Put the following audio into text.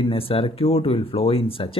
In a circuit will flow in such.